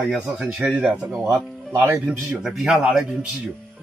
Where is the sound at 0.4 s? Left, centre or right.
Centre.